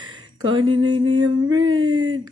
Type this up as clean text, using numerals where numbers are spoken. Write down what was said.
Kaon ni Noynoy ang bread.